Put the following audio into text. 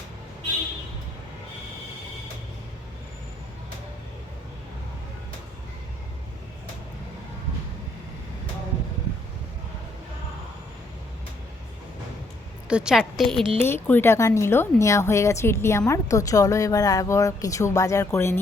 তো 4টে ইডলি 20 টাকা নিল, নেওয়া হয়ে গেছে ইডলি আমার। তো চলো এবার আবার কিছু বাজার করে নিই।